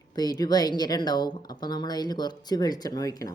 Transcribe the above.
അപ്പോൾ എരിവ് ഭയങ്കര ഉണ്ടാവും. അപ്പോൾ നമ്മളതിൽ കുറച്ച് വെളിച്ചെണ്ണ ഒഴിക്കണം.